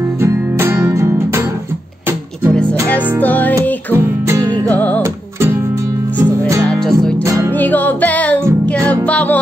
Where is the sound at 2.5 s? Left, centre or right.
Centre.